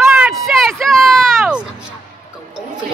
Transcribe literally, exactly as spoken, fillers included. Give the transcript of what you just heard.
On, Cecil! Go over.